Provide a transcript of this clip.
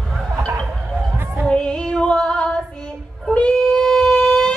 ใส่ว่าสิมี